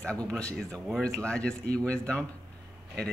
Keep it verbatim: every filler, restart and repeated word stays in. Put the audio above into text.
Agbogbloshie is the world's largest e-waste dump. It